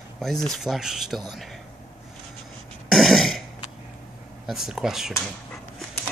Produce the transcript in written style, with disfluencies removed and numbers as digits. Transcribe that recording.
Why is this flash still on? That's the question.